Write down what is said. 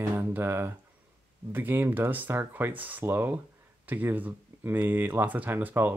And the game does start quite slow to give me lots of time to spell.